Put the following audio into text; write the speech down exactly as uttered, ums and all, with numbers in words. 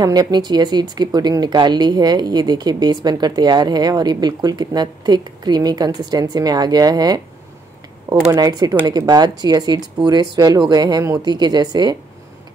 हमने अपनी chia seeds की पुडिंग निकाल ली है। ये देखिए बेस बनकर तैयार है और ये बिल्कुल कितना thick creamy consistency में आ गया है। ओवरनाइट सेट होने के बाद चिया सीड्स पूरे स्वेल हो गए हैं मोती के जैसे।